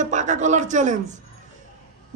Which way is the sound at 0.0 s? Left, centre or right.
Centre.